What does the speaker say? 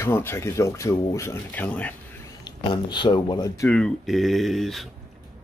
Can't take a dog to a war zone, can I? And so what I do is